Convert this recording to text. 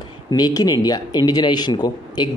Make in India indigenisation को एक